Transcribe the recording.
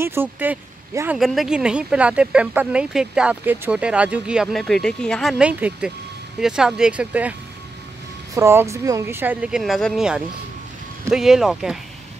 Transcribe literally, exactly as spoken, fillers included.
थूकते, यहाँ गंदगी नहीं फैलाते, पैम्पर नहीं फेंकते आपके छोटे राजू की, अपने बेटे की, यहाँ नहीं फेंकते। जैसे आप देख सकते हैं फ्रॉक्स भी होंगी शायद, लेकिन नज़र नहीं आ रही। तो ये लॉक है।